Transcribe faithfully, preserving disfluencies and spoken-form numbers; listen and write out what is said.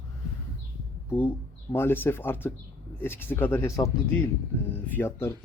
Bu maalesef artık eskisi kadar hesaplı değil. E, fiyatlar.